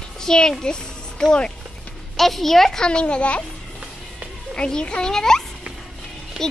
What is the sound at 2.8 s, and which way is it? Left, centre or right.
Speech, centre.